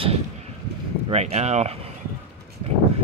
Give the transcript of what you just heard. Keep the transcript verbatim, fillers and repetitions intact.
Right now.